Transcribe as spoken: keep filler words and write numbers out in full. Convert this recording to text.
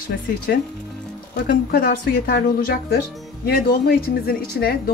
Pişmesi için. Bakın bu kadar su yeterli olacaktır. Yine dolma içimizin içine